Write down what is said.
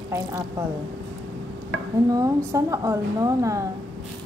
Pineapple. Ano, sana all, no, na.